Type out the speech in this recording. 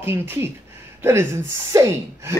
teeth. That is insane.